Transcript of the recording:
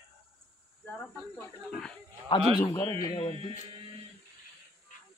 अजून झूम करा गिऱ्यावरती.